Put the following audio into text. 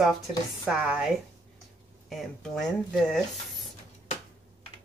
Off to the side and blend this.